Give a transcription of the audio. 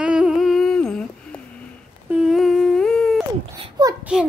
What can